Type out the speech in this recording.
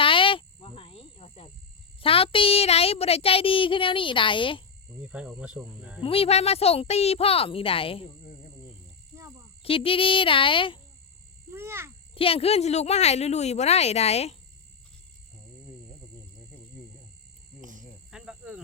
ด บ่ให้ว่าซั่น สาวตีไดบ่ได้ใจดีคือแนวนี้ได บ่มีไผออกมาส่งนะ บ่มีไผมาส่งตีพร้อมอีกได คิดดีๆได เมื่อ เที่ยงคืนสิลุกมาให้ลุยๆบ่ได้ได คันบักเอิง